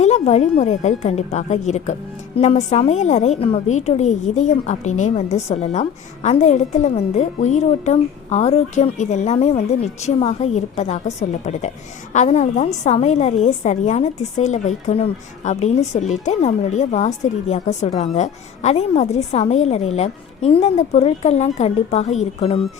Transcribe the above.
சில வழிமுறைகள் கண்டிப்பாக இருக்குது. நம்ம சமையலறை நம்ம வீட்டுடைய இதயம் அப்படின்னே சொல்லலாம். அந்த இடத்துல உயிரோட்டம், ஆரோக்கியம் இதெல்லாமே நிச்சயமாக இருப்பதாக சொல்லப்படுது. அதனால தான் சமையலறையை சரியான திசையில் வைக்கணும் அப்படின்னு சொல்லிட்டு நம்மளுடைய வாஸ்து ரீதியாக சொல்கிறாங்க. அதே மாதிரி சமையலறையில் இந்தந்த பொருட்கள்லாம் கண்டிப்பாக இருக்கணும்.